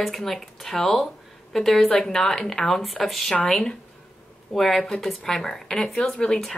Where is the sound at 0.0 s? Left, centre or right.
Centre.